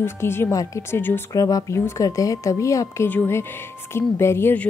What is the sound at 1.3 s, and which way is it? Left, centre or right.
A woman's voice, left.